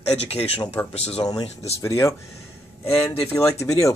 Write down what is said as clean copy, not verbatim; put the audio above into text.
Educational purposes only, this video. And if you like the video,